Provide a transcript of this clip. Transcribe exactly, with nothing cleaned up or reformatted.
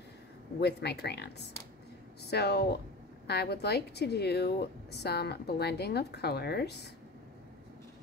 With my crayons. So I would like to do some blending of colors.